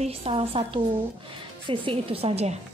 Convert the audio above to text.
Salah satu sisi itu saja.